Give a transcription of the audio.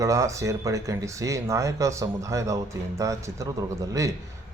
ಸೇರ್ಪಡೆ ಖಂಡಿಸಿ ನಾಯಕ ಸಮುದಾಯದ ವತಿಯಿಂದ ಚಿತ್ರದುರ್ಗದಲ್ಲಿ.